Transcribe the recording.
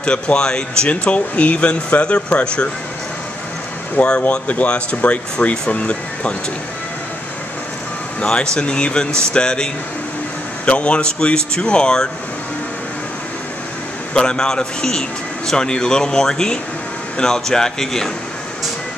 To apply gentle, even feather pressure where I want the glass to break free from the punty. Nice and even, steady. Don't want to squeeze too hard, but I'm out of heat, so I need a little more heat, and I'll jack again.